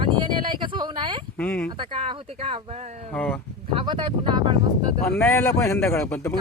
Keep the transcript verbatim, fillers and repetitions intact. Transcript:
आणि येण्यालायकच होऊ नाही. हम्म. आता का होते का? हो. धावत आहे पुन्हा आभाळ मस्त. पण नाही यायला पण संध्याकाळपर्यंत मग.